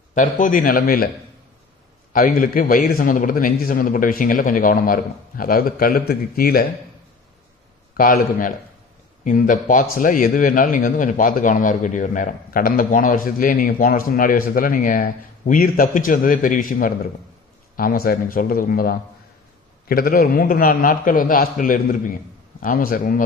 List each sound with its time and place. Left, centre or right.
0.1 s a man's voice: left
2.1 s a man's voice: left
7.9 s a man's voice: left